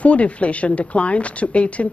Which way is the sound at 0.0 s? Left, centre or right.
Left.